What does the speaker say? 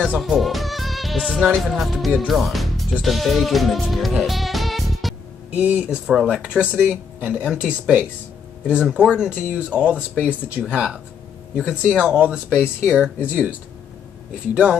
As a whole. This does not even have to be a drawing, just a vague image in your head. E is for electricity and empty space. It is important to use all the space that you have. You can see how all the space here is used. If you don't,